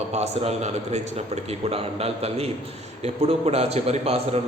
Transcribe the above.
పాసురాలను అనుగ్రహించినప్పటికీ కూడా అండాల తల్లి ఎప్పుడూ కూడా చివరి పాసురం.